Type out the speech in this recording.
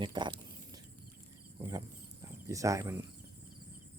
รยากาศ คุณครับทางพี่ชายมัน